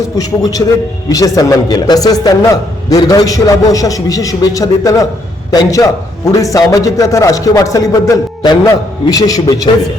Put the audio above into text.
पुष्पगुच्छ देत विशेष सन्मान केला. तसेच त्यांना दीर्घायुष्य लाभो अशा विशेष शुभेच्छा देताना त्यांच्या पुढील सामाजिक तथा राजकीय वाटचालीबद्दल त्यांना विशेष शुभेच्छा दिल्या.